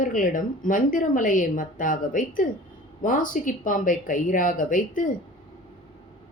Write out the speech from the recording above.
அவர்களிடம் மந்திரமலையை மத்தாக வைத்து, வாசுகி பாம்பை கயிறாக வைத்து.